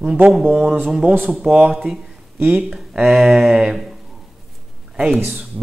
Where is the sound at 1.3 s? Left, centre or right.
Centre.